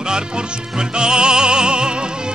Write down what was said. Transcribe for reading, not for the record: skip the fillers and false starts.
Llorar por su crueldad.